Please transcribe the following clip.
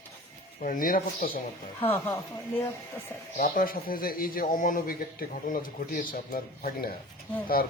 মানে নিরাপত্তা চান আপনার? হ্যাঁ হ্যাঁ হ্যাঁ, নিরাপত্তা স্যার। আর আপনার সাথে যে এই যে অমানবিক একটি ঘটনা যে ঘটিয়েছে আপনার ভাগিনা, তার